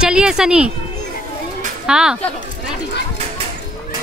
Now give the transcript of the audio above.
चलिए सनी। हाँ।